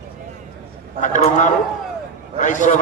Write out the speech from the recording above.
అక్కడ ఉన్నారు. రైతు.